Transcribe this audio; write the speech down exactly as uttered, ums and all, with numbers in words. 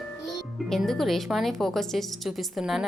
ఎందుకు రేష్మానే ఫోకస్ చేసి చూపిస్తున్నాను?